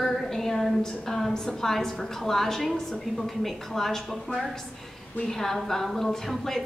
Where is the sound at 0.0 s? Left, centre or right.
Centre.